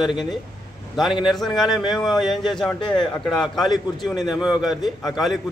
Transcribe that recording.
జరిగింది. దానికి నిరసనగానే మేము ఏం చేసామంటే అక్కడ ఖాళీ కుర్చీ ఉన్నింది ఎంఐఓ గారిది. ఆ ఖాళీ కుర్చీ.